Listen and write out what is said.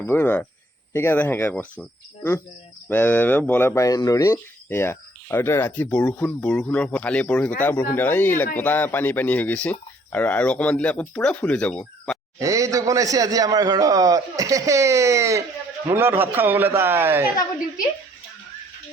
বুজিলা, সেইকাৰণে সেনেকৈ কৰছোঁ। বলে পাই নৰি এয়া। আৰু এতিয়া ৰাতি বৰষুণৰ কালি পৰহি গোটা বৰষুণ দিয়া, এইবিলাক গোটা পানী পানী হৈ গৈছে। আৰু অকণমান দিলে আকৌ পূৰা ফুল হৈ যাব। এইটো কোন আহিছে আজি আমাৰ ঘৰত? মোৰ লগত ভাত খাব বোলে তাই। যাব ডিউটি।